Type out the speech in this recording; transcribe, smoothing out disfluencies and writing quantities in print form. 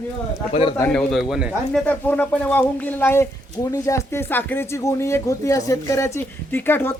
धान्य होतोय वन आहे. धान्य तर पूर्णपणे वाहून गेलेलं आहे. गोणी जास्त, साखरेची गोणी एक होती या शेतकऱ्याची, तिखट होत.